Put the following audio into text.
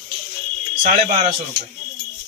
1250 रुपये।